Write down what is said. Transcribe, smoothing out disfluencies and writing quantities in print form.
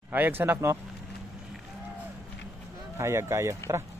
Hayag sanak, no? Hayag kayo. Tara.